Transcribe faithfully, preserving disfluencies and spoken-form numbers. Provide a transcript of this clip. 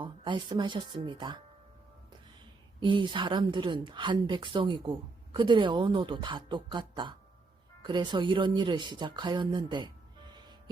말씀하셨습니다. 이 사람들은 한 백성이고 그들의 언어도 다 똑같다. 그래서 이런 일을 시작하였는데.